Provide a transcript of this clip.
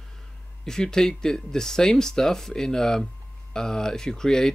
If you take the same stuff in a if you create